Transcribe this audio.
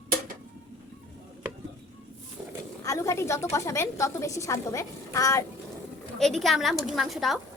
আলু ঘাটি যত কষাবেন তত বেশি স্বাদ হবে। আর এদিকে আমরা মুরগির মাংসটাও।